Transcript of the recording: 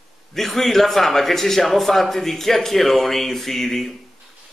Di qui la fama che ci siamo fatti di chiacchieroni infidi.